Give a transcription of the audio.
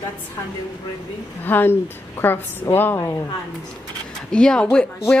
That's hand engraving. Handcrafts. Wow. Hand. Yeah, we